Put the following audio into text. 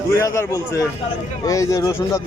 2000 বলছে। এই যে রসুনটা।